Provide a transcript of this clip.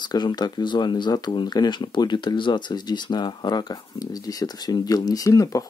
Скажем так, визуально изготовлено. Конечно, по детализации здесь на рака, здесь это все дело не сильно похоже.